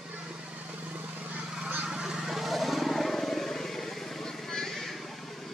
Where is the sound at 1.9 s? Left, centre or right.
Right.